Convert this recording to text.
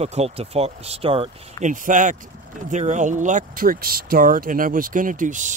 Difficult to start. In fact, they're electric start, and I was going to do